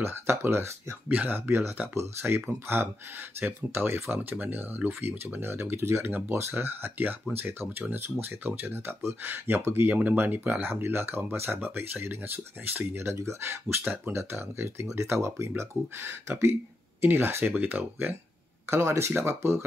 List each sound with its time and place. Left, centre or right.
0.0 s speech: right
1.0 s speech: right
1.8 s speech: right
2.6 s speech: right
6.0 s speech: right
10.7 s speech: right
18.7 s speech: right